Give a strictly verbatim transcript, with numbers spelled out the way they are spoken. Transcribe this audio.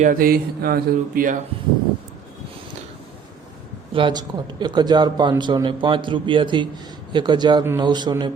રૂપિયાથી આઠ રૂપિયા. રાજકોટ એક હજાર પાંચસો ને પાંચ રૂપિયાથી એક હજાર નવસો ને.